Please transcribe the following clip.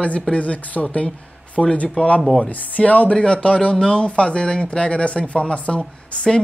Empresas que só têm folha de prolabore. Se é obrigatório ou não fazer a entrega dessa informação